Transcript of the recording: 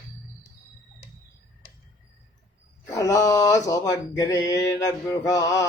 కళా సమగ్రేణ గృహా.